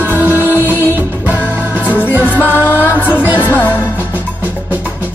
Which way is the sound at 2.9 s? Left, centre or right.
Left.